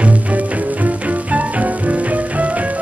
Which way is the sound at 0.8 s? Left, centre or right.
Right.